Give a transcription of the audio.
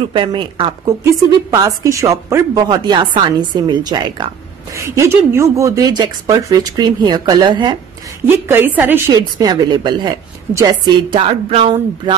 रुपए में आपको किसी भी पास की शॉप पर बहुत ही आसानी से मिल जाएगा। ये जो new Godrej expert rich cream hair colour है, ये कई सारे शेड्स में अवेलेबल है, जैसे डार्क ब्राउन,